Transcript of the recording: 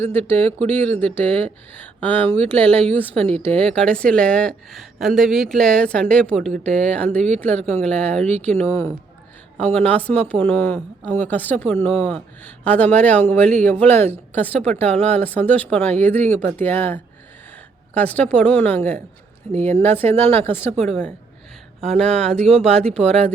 இருந்துட்டு குடியிருந்துட்டு வீட்டில் எல்லாம் யூஸ் பண்ணிவிட்டு கடைசியில் அந்த வீட்டில் சண்டையை போட்டுக்கிட்டு அந்த வீட்டில் இருக்கவங்கள அழிக்கணும், அவங்க நாசமாக போகணும், அவங்க கஷ்டப்படணும். அதை மாதிரி அவங்க வலி எவ்வளோ கஷ்டப்பட்டாலும் அதில் சந்தோஷப்படுறான் எதிரிங்க பார்த்தியா? கஷ்டப்படுவோம் நாங்கள், நீ என்ன செய்தாலும் நான் கஷ்டப்படுவேன், ஆனால் அதிகமாக பாதிப்பு வராது.